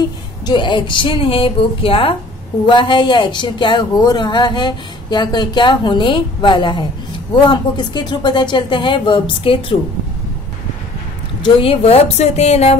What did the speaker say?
जो एक्शन है वो क्या हुआ है या एक्शन क्या हो रहा है या क्या होने वाला है, वो हमको किसके थ्रू पता चलता है? वर्ब्स के थ्रू। जो ये वर्ब्स होते हैं ना,